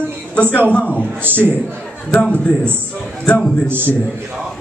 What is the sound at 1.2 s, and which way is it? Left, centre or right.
Speech, right.